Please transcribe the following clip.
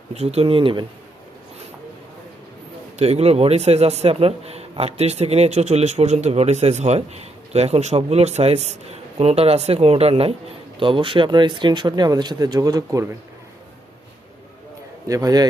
দ্রুত নিয়ে নেবেন। তো এগুলোর বডি সাইজ আছে আপনার 38 থেকে নিয়ে 44 পর্যন্ত বডি সাইজ হয়। তো এখন সবগুলোর সাইজ কোনোটার আছে, কোনোটার নাই। তো অবশ্যই আপনার স্ক্রিনশট নিয়ে আমাদের সাথে যোগাযোগ করবেন যে ভাইয়া।